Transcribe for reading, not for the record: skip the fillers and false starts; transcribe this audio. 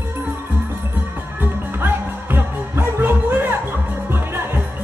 เฮ้ย เดี๋ยว เฮ้ยมึงลงกูเนี่ย ช่วยไม่ได้ไง